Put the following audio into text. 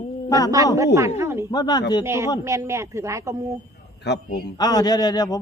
เบิดบ้านเบิดบ้านเฮานี่ เบิดบ้านถือ แม่ ทุกคน แม่นแม่ถือหลายกว่าหมู่ ครับผม อ้าวเดี๋ยวเดี๋ยวเดี๋ยวผม